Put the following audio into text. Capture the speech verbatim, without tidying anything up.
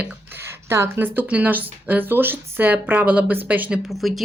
Так, наступний наш зошит – це правила безпечної поведінки.